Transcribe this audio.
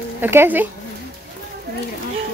¿El qué? Sí. Mira.